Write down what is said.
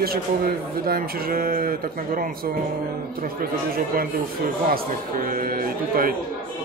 W pierwszej połowie wydaje mi się, że tak na gorąco troszkę za dużo błędów własnych i tutaj.